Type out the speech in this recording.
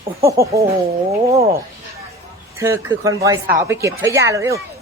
โอ้โห เธอคือคอนบอยสาวไปเก็บช่วยย่าเร็ว